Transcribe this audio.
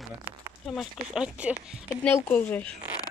To máš ať neuklouzeš.